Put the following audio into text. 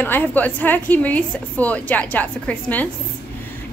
And I have got a turkey mousse for Jack Jack for Christmas.